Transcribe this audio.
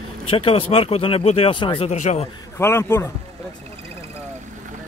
Čeka vas Marko da ne bude, ja sam vas zadržavao. Hvala vam puno.